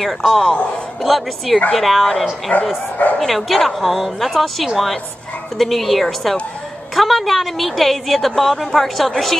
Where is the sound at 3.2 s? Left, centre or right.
Centre.